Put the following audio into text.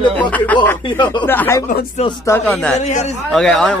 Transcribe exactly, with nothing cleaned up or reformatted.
The fucking wall, yo. The iPhone's still stuck on that. Okay, on.